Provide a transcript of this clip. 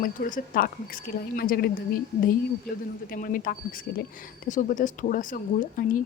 थोडंसं ताक मिक्स केलं आहे. माझ्याकडे दही उपलब्ध नव्हतं, त्यामुळे मी ताक मिक्स केले. त्यासोबतच थोडासा गूळ आणि.